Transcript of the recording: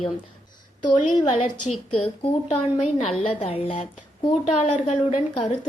தொழில் வளர்ச்சிக்கு கூட்டாண்மை நல்லதல்ல. கூட்டாளர்களுடன் கருத்து.